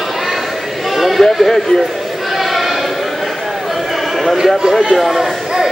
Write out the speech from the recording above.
Don't let him grab the headgear. Don't let him grab the headgear on him.